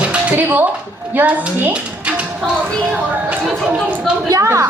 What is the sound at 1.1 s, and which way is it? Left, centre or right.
A woman's voice, right.